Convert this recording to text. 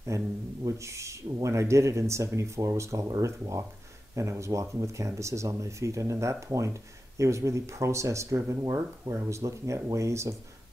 And which, when I did it in 74, was called Earthwalk, and I was walking with canvases on my feet. And at that point, it was really process-driven work where I was looking at ways of